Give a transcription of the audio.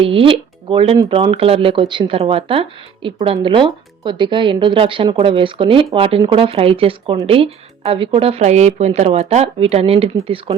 అయ్యి golden brown కలర్లోకి వచ్చిన తర్వాత ఇప్పుడు అందులో కొద్దిగా ఎండు ద్రాక్షను కూడా వేసుకొని వాటిని కూడా ఫ్రై చేసుకోండి. అవి కూడా ఫ్రై అయిపోయిన తర్వాత వీటన్నింటిని తీసుకొని.